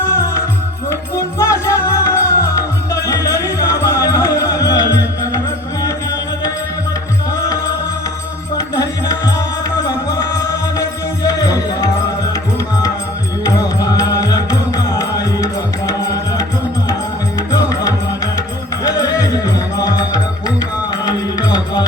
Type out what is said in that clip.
मुकुंद श्याम, पंढरी पंढरीनाथ भगवान की जय. गोपाल कुमाई, गोपाल कुमाई, गोपाल कुमाई, गोपाल कुमाई, गोपाल कुमाई, गोपाल.